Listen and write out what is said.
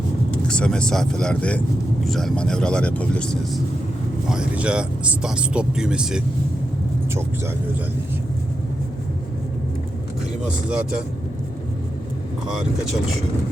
Kısa mesafelerde güzel manevralar yapabilirsiniz. Ayrıca start stop düğmesi çok güzel bir özellik. Kliması zaten harika çalışıyor.